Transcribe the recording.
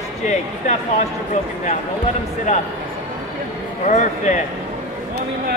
Jake. Keep that posture broken down. Don't let him sit up. Perfect.